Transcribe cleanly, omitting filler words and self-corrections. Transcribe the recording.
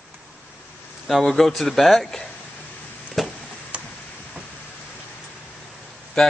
Now we'll go to the back.